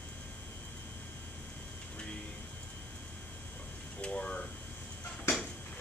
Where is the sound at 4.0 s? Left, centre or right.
Left.